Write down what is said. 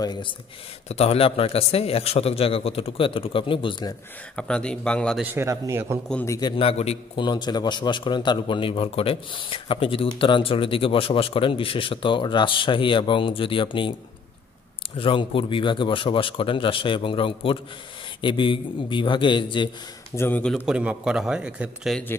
হয়ে গেছে। তো তাহলে আপনার কাছে 1 শতক জায়গা কতটুকু এতটুকু আপনি বুঝলেন। আপনাদের বাংলাদেশের আপনি এখন কোন দিকের নাগরিক, কোন অঞ্চলে বসবাস করেন তার উপর নির্ভর করে। আপনি যদি উত্তরাঞ্চলের দিকে বসবাস করেন, বিশেষত রাজশাহী, এবং যদি আপনি রংপুর বিভাগে বসবাস করেন, রাজশাহী এবং রংপুর এই বিভাগে যে জমিগুলো পরিমাপ করা হয়, এক্ষেত্রে যে